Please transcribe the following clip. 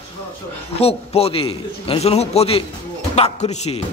훅 보디. 왼손 훅 보디. 빡! 그렇지.